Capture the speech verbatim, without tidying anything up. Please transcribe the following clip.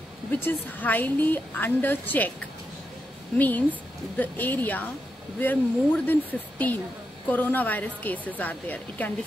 Which is highly under check means the area where more than fifteen coronavirus cases are there. It can be